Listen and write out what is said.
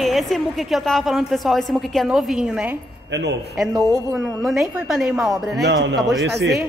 Esse muque que eu tava falando, pessoal, esse muque aqui é novinho, né? É novo. É novo, não, nem foi pra nenhuma obra, né? tipo, Não, não. Acabou de fazer?